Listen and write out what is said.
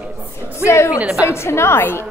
It's weird being in a band. Tonight,